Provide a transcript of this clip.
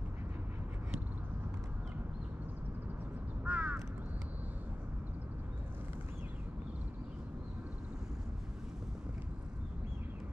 (no speech)